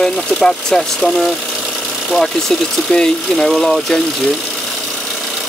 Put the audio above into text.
Not a bad test on what I consider to be, you know, a large engine.